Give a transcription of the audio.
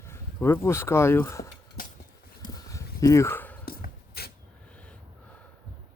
Випускаю їх.